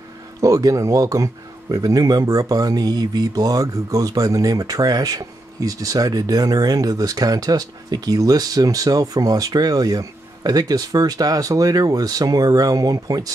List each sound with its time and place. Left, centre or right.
0.4 s speech: right